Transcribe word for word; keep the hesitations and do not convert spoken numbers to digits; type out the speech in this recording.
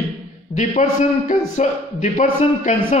The person concerned, the person concerned.